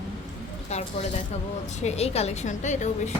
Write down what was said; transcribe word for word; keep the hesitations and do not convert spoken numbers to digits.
তারপরে দেখাবো হচ্ছে এই কালেকশনটা, এটাও বেশ।